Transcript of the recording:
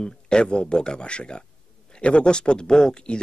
Evo Boga vašega. Evo Gospod Bog ide.